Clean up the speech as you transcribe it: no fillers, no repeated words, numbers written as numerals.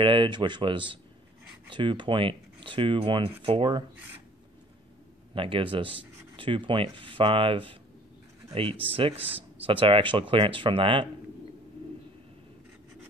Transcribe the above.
Edge, which was 2.214. That gives us 2.586. So that's our actual clearance from that.